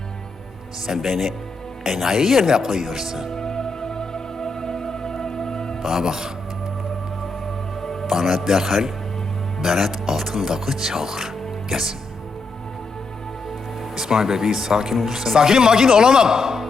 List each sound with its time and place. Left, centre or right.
1.0 s speech: centre
3.3 s music: left
5.8 s speech: centre
8.0 s speech: centre
13.9 s speech: centre